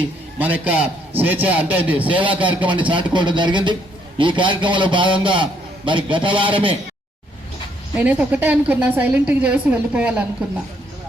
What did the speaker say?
మన యొక్క స్వేచ్ఛ అంటే సేవా కార్యక్రమాన్ని చాటుకోవడం జరిగింది. ఈ కార్యక్రమంలో భాగంగా మరి గత వారమే నేనైతే ఒకటే అనుకున్నా, సైలెంట్గా చేసి వెళ్ళిపోవాలనుకున్నా.